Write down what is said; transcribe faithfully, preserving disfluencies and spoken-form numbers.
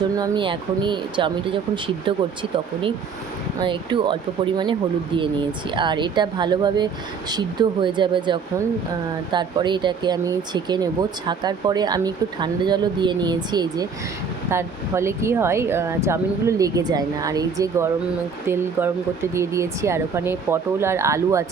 জন্য আমি এখনই চাউমিনটা যখন সিদ্ধ করছি তখনই একটু অল্প পরিমাণে হলুদ দিয়ে নিয়েছি। আর এটা ভালোভাবে সিদ্ধ হয়ে যাবে যখন, তারপরে এটাকে আমি ছেঁকে নেব। ছাঁকার পরে আমি একটু ঠান্ডা জলও দিয়ে নিয়েছি, এই যে, তার ফলে কি হয়, চাউমিনগুলো লেগে যায় না। আর এই যে গরম তেল গরম করতে দিয়ে দিয়েছি, আর ওখানে পটল আর আলু আছে।